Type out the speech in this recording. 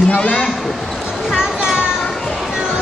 然後咧？然後就。